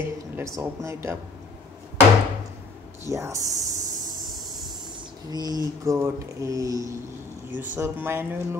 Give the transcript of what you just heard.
Let's open it up. Yes, we got a user manual.